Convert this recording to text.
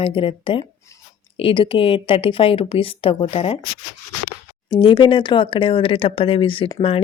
ಆಗಿರುತ್ತೆ. ಇದಕ್ಕೆ 35 ರುಪೀಸ್ ತಗೋತಾರೆ. ನೀವೇನಾದರೂ ಆ ಕಡೆ ಹೋದರೆ ತಪ್ಪದೇ ವಿಸಿಟ್ ಮಾಡಿ.